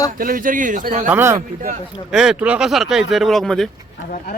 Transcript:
त्याला विचार की. थांब ना. ए, तुला का सारखं यायचं रे ब्लॉग मध्ये?